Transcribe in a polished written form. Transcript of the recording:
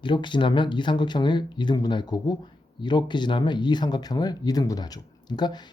이렇게 지나면 이 삼각형을 2등분할 거고 이렇게 지나면 이 삼각형을 2등분하죠. 그러니까